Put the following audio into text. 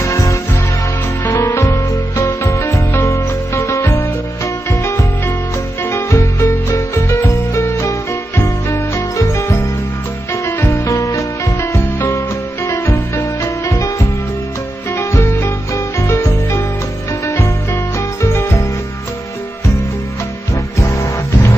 (no speech)